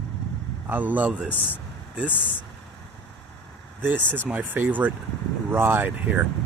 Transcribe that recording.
I love this. This is my favorite ride here.